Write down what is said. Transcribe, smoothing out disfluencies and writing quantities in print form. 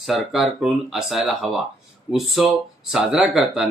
सरकारकडून असायला हवा. उत्सव साजरा करताना.